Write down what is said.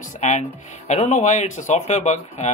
And I don't know why, it's a software bug.